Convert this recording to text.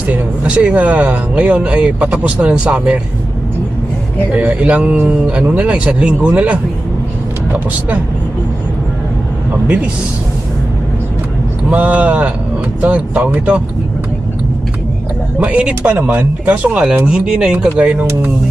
Kasi nga ngayon ay patapos na ng summer. Kaya ilang ano na lang, isang linggo na lang. Tapos na. Ang bilis. Tawag nito. Mainit pa naman, kaso nga lang hindi na yung kagaya nung